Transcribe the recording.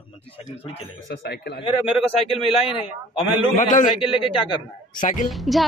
मंत्री साइकिल थोड़ी चलेगा। साइकिल मेरे को साइकिल मिला ही नहीं और मैं लूंगा मतलब साइकिल लेके क्या करना है? साइकिल।